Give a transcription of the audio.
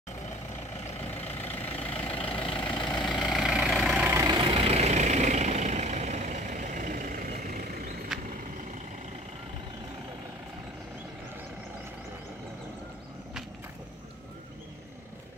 (no speech)